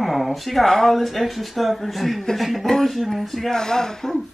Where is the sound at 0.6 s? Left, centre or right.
Centre.